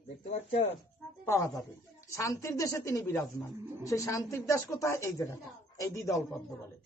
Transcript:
দেখতে পাচ্ছ? পাওয়া যাবে। শান্তির দেশে তিনি বিরাজমান। সেই শান্তির দেশ কোথায়? এই জায়গাটা, এই দ্বিদল পদ্ম বলে।